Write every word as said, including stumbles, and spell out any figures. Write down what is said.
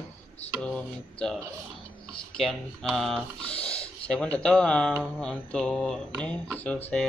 So minta sekian, uh, saya pun tak tahu uh, untuk ni. So saya.